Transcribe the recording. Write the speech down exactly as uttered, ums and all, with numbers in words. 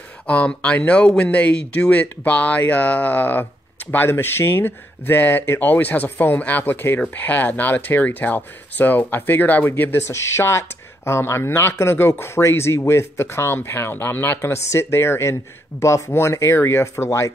Um, I know when they do it by, uh, by the machine that it always has a foam applicator pad, not a terry towel. So I figured I would give this a shot. Um, I'm not gonna go crazy with the compound. I'm not gonna sit there and buff one area for like